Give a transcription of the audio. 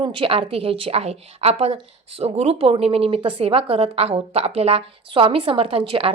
आरती घ्यायची आहे. आपण गुरुपौर्णिमेनिमित्त सेवा करत आहोत, तर आपल्याला स्वामी समर्थांची आरती.